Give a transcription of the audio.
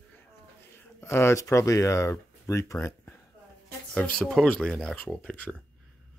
It's probably a reprint of supposedly an actual picture.